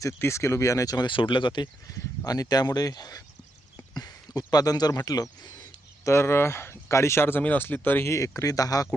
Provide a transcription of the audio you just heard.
ते 30 किलो बियाणं याच्यामध्ये सोडलं जाते आणि त्यामुळे उत्पादन जर म्हटलं तर काळीक्षार जमीन असली तरीही एकरी 10.